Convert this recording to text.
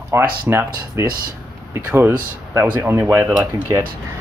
I snapped this because that was the only way that I could get